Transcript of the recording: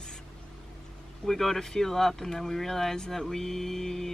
We go to fuel up and then we realize that we